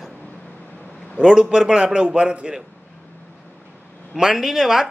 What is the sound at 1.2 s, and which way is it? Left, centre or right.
A man's voice, centre.